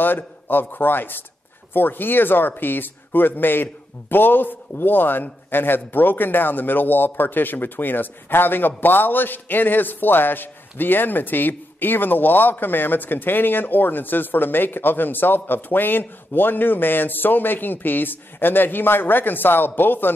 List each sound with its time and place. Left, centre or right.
0.0 s a man's voice: left